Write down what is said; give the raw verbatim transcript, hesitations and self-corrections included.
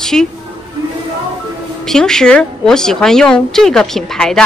区。平时我喜欢用这个品牌的。